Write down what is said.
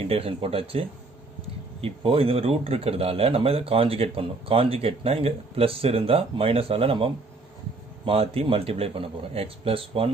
Integration போட்டாச்சு. இப்போது இந்த ரூட் இருக்கிறதால நம்ம இதை கான்ஜுகேட் பண்ணணும். கான்ஜுகேட்னா இங்கே ப்ளஸ் இருந்தால் மைனஸால் நம்ம மாற்றி மல்டிப்ளை பண்ண போகிறோம். X plus 1.